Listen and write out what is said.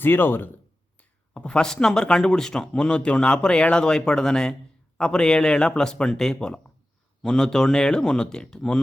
0 வருது. அப்போ first number கண்டுபிடிச்சிட்டோம் 301. அப்புறம் ஏழாவது வாய்ப்பாடு தானே. அப்புறம் ஏழு ஏழாக ப்ளஸ் பண்ணிட்டே போகலாம். 301 7 308.